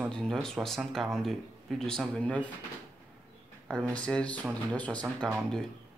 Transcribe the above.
79 60 42, +229 96 79 60 42.